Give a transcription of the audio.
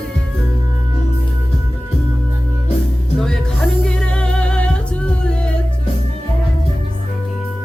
너의 가는 길에 주의 축복.